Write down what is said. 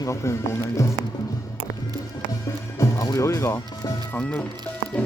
카페는 공연이 왔습니다. 아, 우리 여기가 강릉.